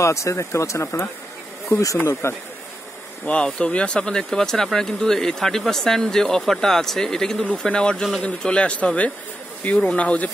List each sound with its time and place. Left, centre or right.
0.0 s speech: left
3.3 s speech: centre